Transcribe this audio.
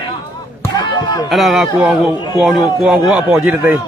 အဲ့ဒါကကိုအောင်ကိုကအပေါ်ကြီးတသိန်း။